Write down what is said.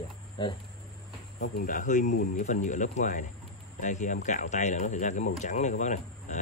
Đây, nó cũng đã hơi mùn cái phần nhựa lớp ngoài này. Đây, khi em cạo tay là nó sẽ ra cái màu trắng này các bác này.